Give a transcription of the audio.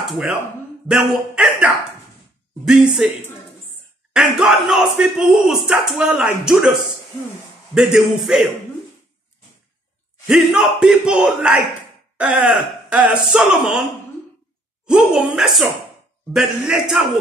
Well, but will end up being saved. And God knows people who will start well like Judas, but they will fail. He knows people like Solomon who will mess up, but later will